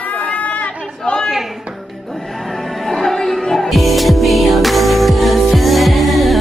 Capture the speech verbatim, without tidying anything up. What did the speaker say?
Okay.